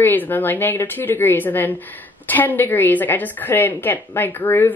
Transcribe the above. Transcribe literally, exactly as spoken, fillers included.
And then like negative two degrees and then ten degrees. Like I just couldn't get my groove.